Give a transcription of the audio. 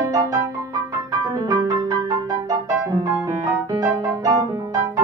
(no speech)